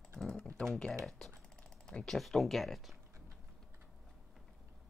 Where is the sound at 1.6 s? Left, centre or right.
Centre.